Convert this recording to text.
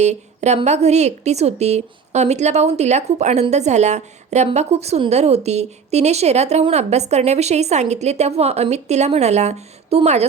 रंभा घरी एकटीच होती. अमितला पाहून तिला खूप आनंद झाला. रंभा खूप सुंदर होती. तिने शहरात राहून अभ्यास करण्याविषयी सांगितले तेव्हा अमित तिला म्हणाला, तू माझ्या.